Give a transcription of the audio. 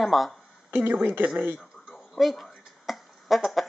Grandma, can you wink at me? Wink.